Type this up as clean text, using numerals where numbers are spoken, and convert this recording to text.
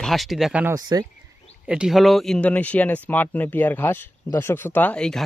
ঘাসটি দেখানো হচ্ছে, এটি হলো ইন্দোনেশিয়ান স্মার্ট নেপিয়ার ঘাস। দর্শক শ্রোতা, এই ঘাস।